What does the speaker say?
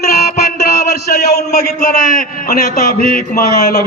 15-15 वर्ष येऊन बघितलं नाही आणि आता भीक मागायला.